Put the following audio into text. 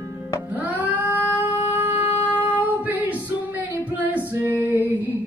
I've been so many places.